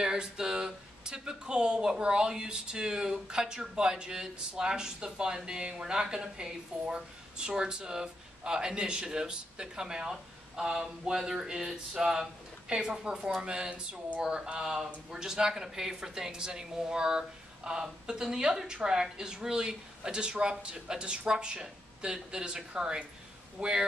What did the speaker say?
There's the typical, what we're all used to, cut your budget, slash the funding, we're not going to pay for sorts of initiatives that come out, whether it's pay for performance or we're just not going to pay for things anymore. But then the other track is really a disruption that is occurring, where